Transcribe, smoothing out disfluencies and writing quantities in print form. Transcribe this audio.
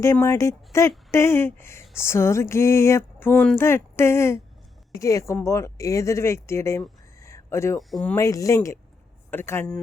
മടിത്തട്ട് സ്വർഗീയ പൂന്തട്ട് കേൾക്കുമ്പോൾ ഏതൊരു വ്യക്തിയുടെയും ഒരു ഉമ്മ ഇല്ലെങ്കിൽ ഒരു കണ്ണ്.